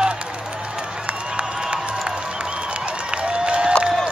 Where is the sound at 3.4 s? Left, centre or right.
Right.